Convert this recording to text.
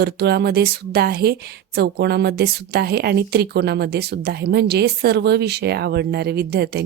वर्तुळामध्ये सुद्धा आहे, चौकोनामध्ये सुद्धा आहे आणि त्रिकोणामध्ये सुद्धा आहे. म्हणजे सर्व विषय आवडणारे विद्यार्थ्यांची.